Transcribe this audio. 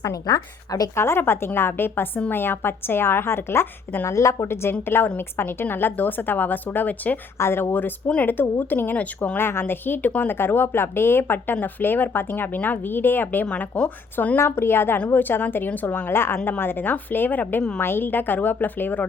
பண்ணிக்கலாம். அப்படியே கலரை பார்த்தீங்களா, அப்படியே பசுமையாக பச்சையாக அழகாக இருக்குல்ல. இதை நல்லா போட்டு ஜென்டிலாக ஒரு மிக்ஸ் பண்ணிவிட்டு நல்லா தோசை தவாவை சுட வச்சு அதில் ஒரு ஸ்பூன் எடுத்து ஊற்றுனீங்கன்னு வச்சுக்கோங்களேன், அந்த ஹீட்டுக்கும் அந்த கருவேப்பிலை அப்படியே பட்டு அந்த ஃப்ளேவர் பார்த்தீங்க அப்படின்னா வீடே அப்படியே மணக்கும். சொன்னால் புரியாது, அனுபவிச்சா தான் தெரியும்னு சொல்லுவாங்கள்ல, அந்த மாதிரி தான் ஃப்ளேவர் அப்படியே மைல்டாக கருவேப்பிலை ஃப்ளேவரோட.